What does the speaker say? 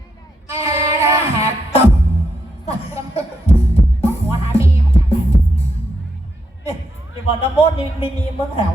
อะระหะโต หัวหาเมมันอย่างไร นี่บอกนะโมนี่มีมึงหา